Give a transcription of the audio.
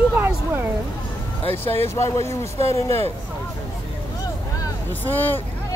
You guys were. Hey, Shay, it's right where you were standing at. You see it?